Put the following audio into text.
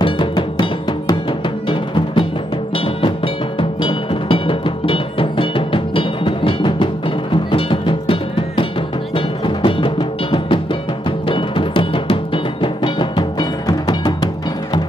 (no speech)